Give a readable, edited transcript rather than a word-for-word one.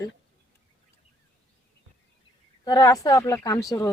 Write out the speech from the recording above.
तर असं आपलं काम सुरू.